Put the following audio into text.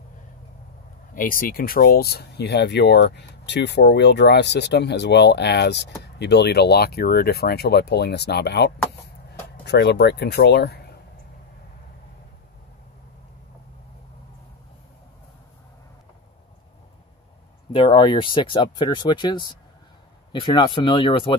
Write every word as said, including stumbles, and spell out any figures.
A C controls. You have your two four-wheel drive system, as well as the ability to lock your rear differential by pulling this knob out. Trailer brake controller. There are your six upfitter switches. If you're not familiar with what